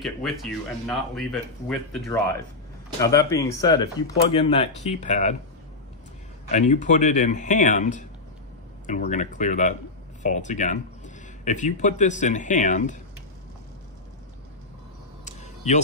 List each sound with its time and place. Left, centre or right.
0.0 s speech: centre; by 5.4 s left
6.5 s speech: left
15.2 s a sound: left